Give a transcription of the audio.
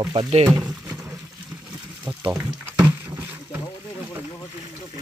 Pas dej puag tod.